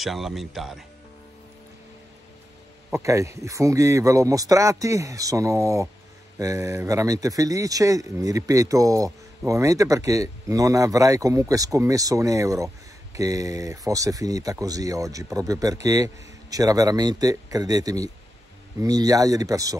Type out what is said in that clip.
Possiamo lamentare. Ok, i funghi ve l'ho mostrati, sono veramente felice, mi ripeto nuovamente perché non avrei comunque scommesso un euro che fosse finita così oggi, proprio perché c'era veramente, credetemi, migliaia di persone.